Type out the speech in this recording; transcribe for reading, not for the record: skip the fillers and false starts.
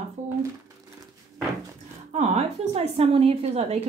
Oh, it feels like someone here feels like they could